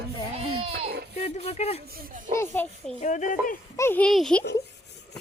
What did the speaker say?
వద్దు పక్కన. వద్దు.